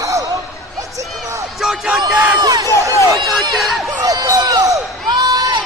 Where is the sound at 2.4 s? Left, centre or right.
Right.